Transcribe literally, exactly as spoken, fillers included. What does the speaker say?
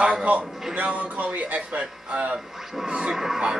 Call, from now on, call me Expert, uh, Super Pyro.